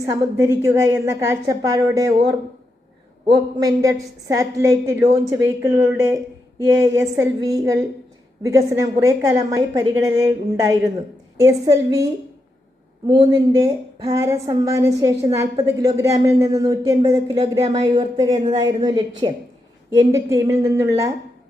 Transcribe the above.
സമുദ്ധരിക്കുക എന്ന കാഴ്ചപ്പാടോടെ augmented satellite launch വെഹിക്കിളുകളുടെ ASLVകൾ വികസനം കുറേക്കാലമായി പരിഗണനയിലുണ്ടായിരുന്നു. SLV-3-ന്റെ ഭാരസംവഹനശേഷി 40 കിലോഗ്രാമിൽ നിന്ന് 180 കിലോഗ്രാമായി ഉയർത്തുക എന്നതായിരുന്നു ലക്ഷ്യം. എന്റെ ടീമിൽ നിന്നുള്ള.